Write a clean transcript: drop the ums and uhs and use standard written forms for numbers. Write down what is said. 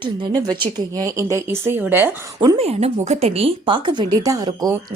இருந்தேன்னு வச்சுக்கோங்க, இந்த இசையோட உண்மையான முகத்தை நீ பார்க்க வேண்டியதா இருக்கும்.